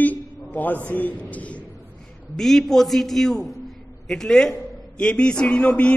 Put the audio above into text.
Positive. B positive એટલે ABCD નો બી.